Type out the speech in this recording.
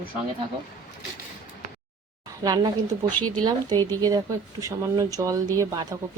সঙ্গে থাকো। রান্না কিন্তু বসিয়ে দিলাম। তো এইদিকে দেখো একটু সামান্য জল দিয়ে বাঁধাকপি।